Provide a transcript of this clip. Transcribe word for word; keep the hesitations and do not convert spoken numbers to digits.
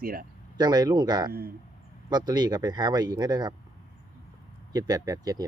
ซี่ล่ะ จังไดลุงก็ อืม ลอตเตอรี่ก็ไปหาไว้อีกให้ได้ครับเจ็ดแปดแปดเจ็ดนี่